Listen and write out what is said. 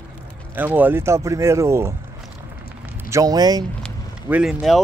É, amor, ali tá o primeiro John Wayne, Willie.